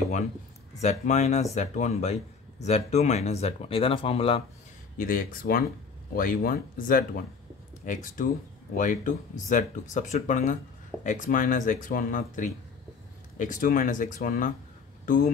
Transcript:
1 z minus z1 by z2 minus z1. இதான formula. இது x1 y1 z1, x2 y2 z2. Substitute பண்ணுங்கள். X minus x1னா 3, x2 minus x1னா 2.